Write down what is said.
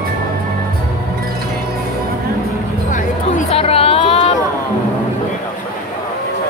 Ang sarap!